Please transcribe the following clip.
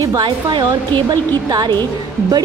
Wifi और cable की तारें बड़ी।